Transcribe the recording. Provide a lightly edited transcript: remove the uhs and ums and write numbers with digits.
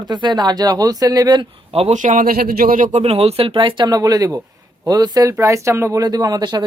পারতেছেন। আর যারা হোলসেল নেবেন অবশ্যই আমাদের সাথে যোগাযোগ করবেন। হোলসেল প্রাইসটা আমরা বলে দেবো, হোলসেল প্রাইসটা আমরা বলে দেবো। আমাদের সাথে।